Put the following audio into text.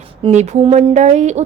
निभूमंडळी.